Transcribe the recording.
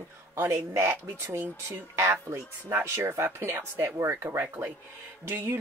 on a mat between two athletes. Not sure if I pronounced that word correctly. Do you